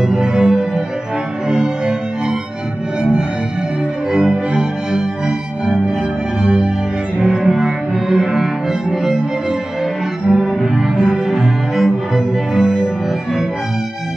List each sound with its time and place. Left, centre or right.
0.0 s music: centre
6.4 s music: centre
7.2 s cello: centre
10.3 s cello: centre
12.5 s music: centre